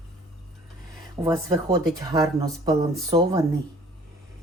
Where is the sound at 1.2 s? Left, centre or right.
Centre.